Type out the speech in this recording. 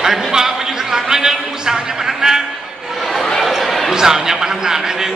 ໃຫ້ຜູ້ບ່າວໄປຢູ່ທາງຫຼັງໜ້ອຍໜຶ່ງ ຜູ້ສາວຫຍັບມາທາງໜ້າ ຜູ້ສາວຫຍັບມາທາງໜ້າໜ້ອຍໜຶ່